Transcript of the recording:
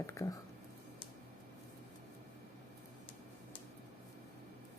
Таблетках.